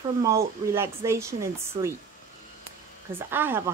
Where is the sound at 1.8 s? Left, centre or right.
Right.